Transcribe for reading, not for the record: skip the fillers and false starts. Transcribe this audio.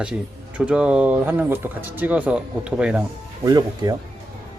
다시 조절하는 것도 같이 찍어서 오토바이랑 올려볼게요.